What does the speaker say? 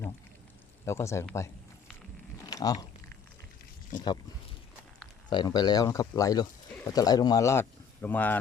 น้อง แล้วก็ใส่ลงไป เอา นี่ครับ ใส่ลงไปแล้วนะครับไหลลงเราจะไหลลงมาลาดลงมา